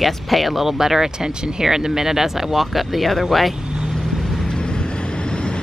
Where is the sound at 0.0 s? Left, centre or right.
Centre.